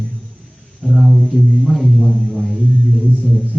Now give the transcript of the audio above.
เราจึงไม่หวั่นไหวหรือโศกเศร้า